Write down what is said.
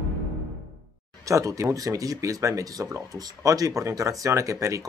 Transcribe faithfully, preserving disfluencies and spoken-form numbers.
Ciao a tutti, benvenuti su M T G Pills by Mages of Lotus. Oggi vi porto un'interazione che per i